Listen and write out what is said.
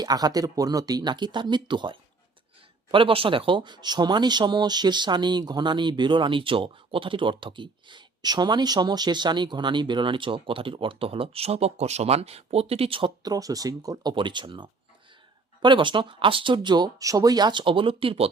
আঘাতের পরিণতি নাকি তার মৃত্যু হয়। পরে প্রশ্ন দেখো, সমানি সম শীর্ষানি ঘনানি বিরলানি চ কথাটির অর্থ কি? সমানি সম শীর্ষানি ঘনানি বিরলানি চ কথাটির অর্থ হলো সব অক্ষর সমান, প্রতিটি ছত্র সুশৃঙ্খল ও পরিচ্ছন্ন। পরে প্রশ্ন, আশ্চর্য সবই আজ অবলুপ্তির পথে।